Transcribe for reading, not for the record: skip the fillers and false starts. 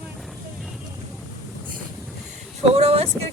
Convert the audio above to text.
সৌরভ আজকে।